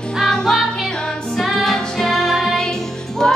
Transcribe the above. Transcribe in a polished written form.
I'm walking on sunshine.